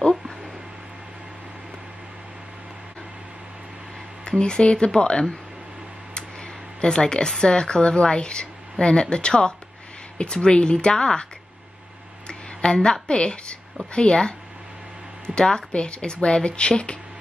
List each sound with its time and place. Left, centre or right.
4.2 s speech: left
6.8 s speech: left
12.8 s speech: left